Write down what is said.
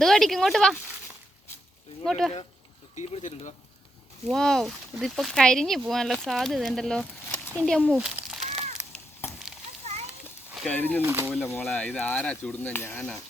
ഇത് കടിക്ക്, ഇങ്ങോട്ട് വാ, ഇങ്ങോട്ട് വാ. തീ പിടിച്ചിട്ടുണ്ടോ? വാവ്, ഇതിപ്പോ കരിഞ്ഞു പോകാനുള്ള സാധ്യത ഉണ്ടല്ലോ എന്റെ അമ്മു. കരിഞ്ഞൊന്നും പോവില്ല മോളെ, ഇത് ആരാ ചുടുന്ന? ഞാനാ.